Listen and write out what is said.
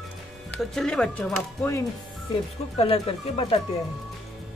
तो चलिए बच्चों, हम आपको इन शेप्स को कलर करके बताते हैं।